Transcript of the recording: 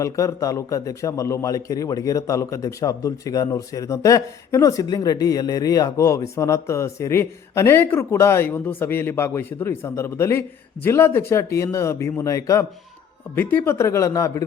ಮಲ್ಕರ್, ತಾಲೂಕಾಧ್ಯಕ್ಷ ಮಲ್ಲು ಮಾಳಿಕೇರಿ, ವಡಗೇರ ತಾಲೂಕಾಧ್ಯಕ್ಷ ಅಬ್ದುಲ್ ಚಿಗಾನೂರ್ ಸೇರಿದಂತೆ ಇನ್ನು ಸಿದ್ಲಿಂಗ್ ರೆಡ್ಡಿ ಯಲ್ಲೇರಿ ಹಾಗೂ ವಿಶ್ವನಾಥ್ ಸೇರಿ ಅನೇಕರು ಕೂಡ ಈ ಒಂದು ಸಭೆಯಲ್ಲಿ ಭಾಗವಹಿಸಿದರು. ಈ ಸಂದರ್ಭದಲ್ಲಿ ಜಿಲ್ಲಾಧ್ಯಕ್ಷ TN Bheemunayak ಭಿತ್ತಿಪತ್ರಗಳನ್ನು.